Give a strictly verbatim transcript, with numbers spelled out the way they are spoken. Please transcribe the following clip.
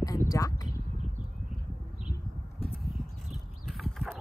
And duck.